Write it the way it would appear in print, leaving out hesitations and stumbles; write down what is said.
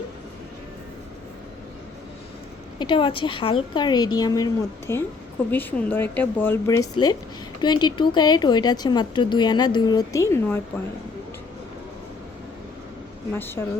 এটাও আছে হালকা রেডিয়ামের মধ্যে, খুবই সুন্দর একটা বল bracelet, 22 carat, wait আছে মাত্র 2 আনা 2 রতি 9 পয়েন্ট। মাশাআল্লাহ।